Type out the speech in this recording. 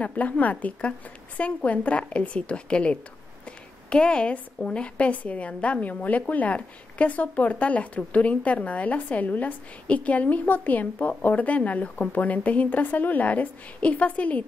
Plasmática se encuentra el citoesqueleto, que es una especie de andamio molecular que soporta la estructura interna de las células y que al mismo tiempo ordena los componentes intracelulares y facilita.